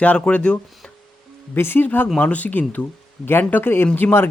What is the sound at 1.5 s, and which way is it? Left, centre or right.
Speech, left.